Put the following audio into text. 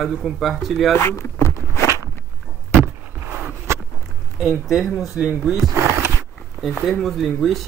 Compartilhado. Em termos linguísticos.